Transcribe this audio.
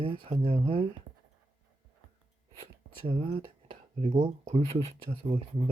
사냥할 숫자가 됩니다. 그리고 골수 숫자 써보겠습니다.